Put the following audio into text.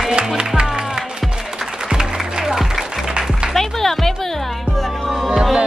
ขอบคุณค่ะ ไม่เบื่อไม่เบื่อ